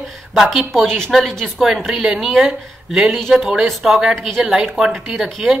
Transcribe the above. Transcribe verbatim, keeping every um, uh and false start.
बाकी पोजिशनली जिसको एंट्री लेनी है ले लीजिए, थोड़े स्टॉक ऐड कीजिए, लाइट क्वांटिटी रखिए।